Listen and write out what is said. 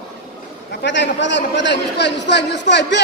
Нападай, нападай, нападай, не стой, не стой, не стой, бей!